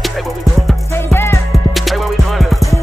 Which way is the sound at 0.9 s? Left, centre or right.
Left.